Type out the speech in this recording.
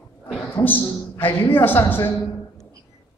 同时海平面要上升。